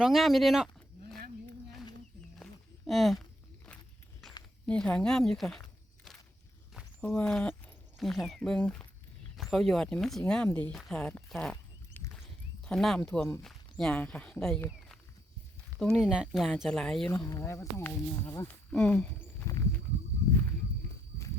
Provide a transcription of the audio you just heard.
น้องงามอยู่ดีเนาะ เออ นี่ค่ะงามอยู่ค่ะ เพราะว่านี่ค่ะ เบิงเขาหยอดนี่มันสิงามดีถ้าน้ำท่วมหญ้าค่ะ ได้อยู่ ตรงนี้นะหญ้าจะหลายอยู่เนาะ อะไรมันต้องเอาหญ้าปะ อืม